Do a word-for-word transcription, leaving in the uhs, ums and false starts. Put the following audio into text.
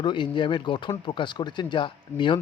এনজাইমের গঠন প্রকাশ করেছেন যা নিয়ন্ত্রণ।